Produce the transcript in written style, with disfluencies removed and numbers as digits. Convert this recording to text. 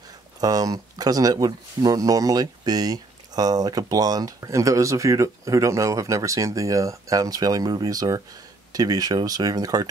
Cousin Itt would normally be like a blonde. And those of you who don't know, have never seen the Addams Family movies or TV shows or even the cartoons.